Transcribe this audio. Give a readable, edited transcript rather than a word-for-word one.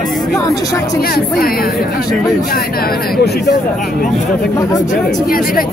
No, I'm just acting. Yeah, I know. Well, she does actually, because I think they don't get it. Yeah, they don't.